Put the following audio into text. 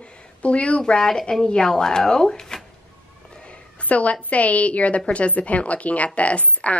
Blue, red, and yellow. So let's say you're the participant looking at this.